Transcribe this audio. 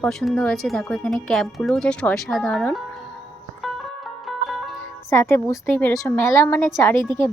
পছন্দ হয়েছে। দেখো এখানে ক্যাপগুলোও জাস্ট অসাধারণ। সাথে বুঝতেই পেরেছো মেলা মানে চারিদিকে।